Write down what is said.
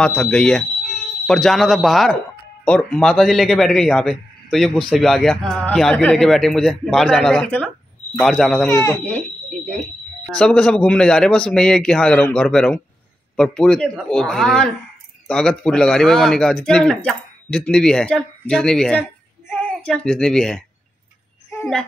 थक गई है, पर जाना था बाहर और माता जी लेके बैठ गई यहाँ पे, तो ये गुस्से भी आ गया कि यहाँ क्यों लेके बैठे, मुझे बाहर जाना था, बाहर जाना था मुझे तो। सब के सब घूमने जा रहे, बस मैं ये कि यहाँ रहूँ, घर पे रहूँ, पर पूरी ओ भाई ताकत पूरी लगा रही भाई मानी का, जितनी भी है, जितनी भी है, जितनी भी है।